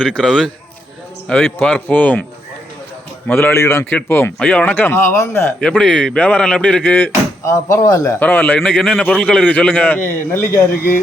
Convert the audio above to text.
இருக்கிறது, அதை பார்ப்போம். முதலாளியிடம் கேட்போம். ஐயா வணக்கம். வாங்க. எப்படி வியாபாரம் எப்படி இருக்கு? பரவாயில்ல. பரவாயில்ல. இன்னைக்கு என்னென்ன பொருட்கள் இருக்கு சொல்லுங்க. நெல்லிக்காய் இருக்கு.